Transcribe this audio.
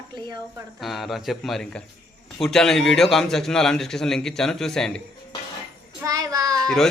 రా చెప్పు మరి. ఇంకా food challenge video comment సెక్షన్లో అలాంటి డిస్క్రిప్షన్ లింక్ ఇచ్చాను, చూసేయండి. Bye bye. ఈరోజు.